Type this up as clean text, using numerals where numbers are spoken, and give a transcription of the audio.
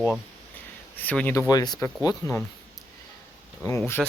Сьогодні доволі спекотно. Уже.